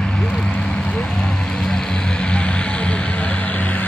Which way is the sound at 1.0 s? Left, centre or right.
Centre.